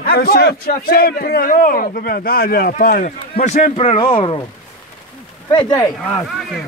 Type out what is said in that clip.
Accorcia, sempre a loro dobbiamo dargli la palla, ma sempre loro. Fede! Ah,